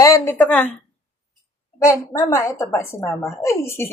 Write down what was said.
Ben, dito ka. Ben, mama, ito ba si mama? Ay.